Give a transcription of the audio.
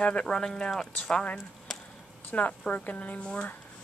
Have it running now, it's fine. It's not broken anymore.